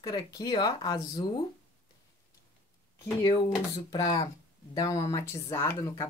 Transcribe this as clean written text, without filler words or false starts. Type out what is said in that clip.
Aqui, ó, azul, que eu uso pra dar uma matizada no cabelo.